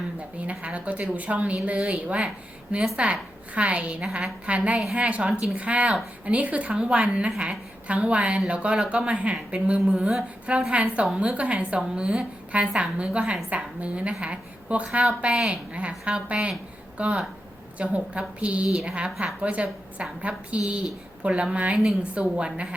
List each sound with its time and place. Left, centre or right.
0.3 s a woman's voice: right
7.3 s a woman's voice: centre
7.9 s a woman's voice: right